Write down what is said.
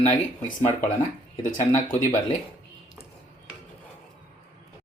ಚೆನ್ನಾಗಿ ಮಿಕ್ಸ್ ಮಾಡ್ಕೊಳ್ಳೋಣ. ಇದು ಚೆನ್ನಾಗಿ ಕುದಿ ಬರಲಿ.